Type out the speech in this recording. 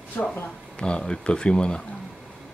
Drop lah. With perfume one.